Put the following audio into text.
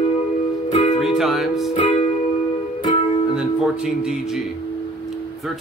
Three times, and then 14 DG.